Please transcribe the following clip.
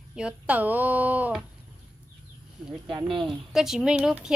Yuav tawm. Koj tsis muaj ib lub phiab.